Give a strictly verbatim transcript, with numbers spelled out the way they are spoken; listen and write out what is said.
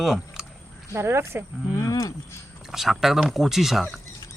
ভালো লাগছে। শাকটা একদম কচি শাক।